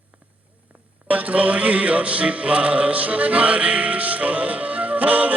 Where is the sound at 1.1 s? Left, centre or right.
Right.